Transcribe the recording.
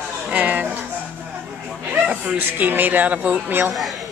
And a brewski made out of oatmeal.